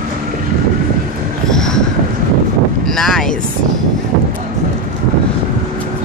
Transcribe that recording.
Nice.